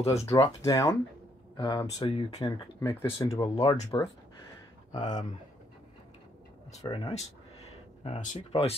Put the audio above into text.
Does drop down, so you can make this into a large berth. That's very nice. So you could probably